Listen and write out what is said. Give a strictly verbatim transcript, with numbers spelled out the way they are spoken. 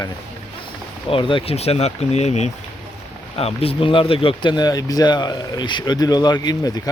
Orada kimsenin hakkını yemeyeyim. Ha, biz bunlar da gökten bize ödül olarak inmedik.